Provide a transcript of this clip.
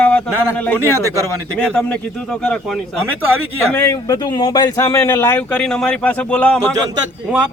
ના, ના, કોની હાથે કરવાની તે? મેં તમને કીધું તો ખરા, કોની સાથે. અમે તો આવી ગયા. તમે બધું મોબાઈલ સામે ને લાઈવ કરીને અમારી પાસે બોલાવવા માંગો તો જનતા હું.